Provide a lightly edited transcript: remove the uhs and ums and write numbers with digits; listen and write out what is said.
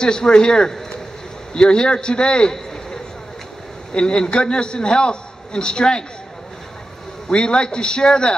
We're here. You're here today in goodness and health and strength. We like to share that.